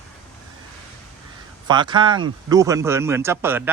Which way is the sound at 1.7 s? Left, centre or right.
Centre.